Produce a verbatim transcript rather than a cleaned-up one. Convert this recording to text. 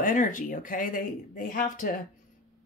Energy, okay? They, they have to.